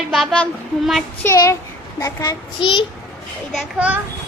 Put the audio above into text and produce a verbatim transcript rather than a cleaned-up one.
বাবা ঘুমাচ্ছে, দেখাচ্ছি, এই দেখো।